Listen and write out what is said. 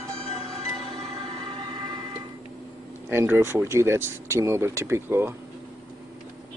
Android 4G, that's T-Mobile typical.